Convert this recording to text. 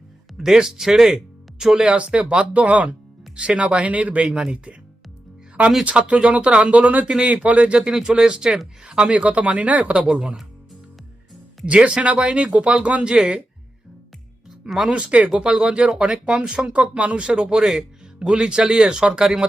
দেশ ছেড়ে চলে আসতে বাধ্য হন সেনাবাহিনীর বেইমানিতে। আমি ছাত্র জনতার আন্দোলনে তিনি ফলে যে তিনি চলে এসছেন, আমি একথা মানি না, একথা বলবো না। যে সেনাবাহিনী গোপালগঞ্জে মানুষকে, গোপালগঞ্জের অনেক কম সংখ্যক মানুষের ওপরে গুলি চালিয়ে সরকারি।